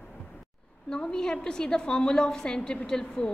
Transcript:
Now we have to see the formula of centripetal force.